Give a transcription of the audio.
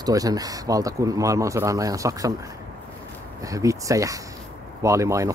Toisen valtakun maailmansodan ajan Saksan vitsejä. Vaalimainoksia.